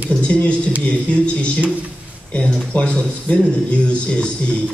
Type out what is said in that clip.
Continues to be a huge issue, and of course what's been in the news is the